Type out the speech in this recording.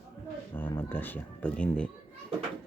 Magkasya. Pag hindi,